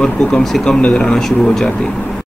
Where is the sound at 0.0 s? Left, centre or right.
Centre.